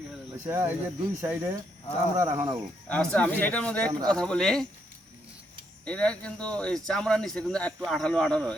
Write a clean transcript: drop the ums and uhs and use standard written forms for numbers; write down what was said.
আচ্ছা, এই যে দুই সাইডে চামড়া রাখো না। আচ্ছা, আমি এটার মধ্যে একটু কথা বলি। এটা কিন্তু এই চামড়া নিচে কিন্তু একটু আঠালো আঠালো।